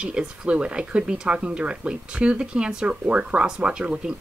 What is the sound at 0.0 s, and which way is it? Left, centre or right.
Speech, centre.